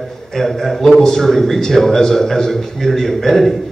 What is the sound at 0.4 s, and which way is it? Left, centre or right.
A man's voice, centre.